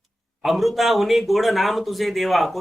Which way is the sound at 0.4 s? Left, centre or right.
Centre.